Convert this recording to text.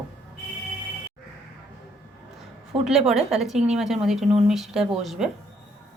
ফুটলে পরে তাহলে চিংড়ি মাছের মধ্যে একটু নুন মিষ্টিটা বসবে।